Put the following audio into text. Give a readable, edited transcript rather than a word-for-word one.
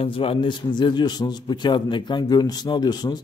Ve anne isminizi yazıyorsunuz. Bu kağıdın ekran görüntüsünü alıyorsunuz.